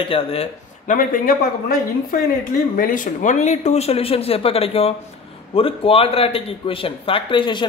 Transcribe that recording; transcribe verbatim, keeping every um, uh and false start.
கிடைக்காது. நம்ம இப்போ எங்கே பார்க்க போனால் infinitely many solu only two solutions எப்போ கிடைக்கும்? ஒரு quadratic equation factorisation.